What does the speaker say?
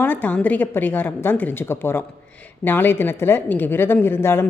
தாந்திரிக பரிகாரம் தான் தெரிஞ்சுக்க போகிறோம். நாளைய தினத்தில் நீங்கள் விரதம் இருந்தாலும்